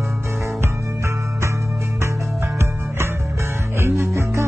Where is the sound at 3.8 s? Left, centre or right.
Right.